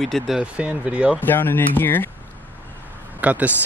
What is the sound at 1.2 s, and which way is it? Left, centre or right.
Speech, left.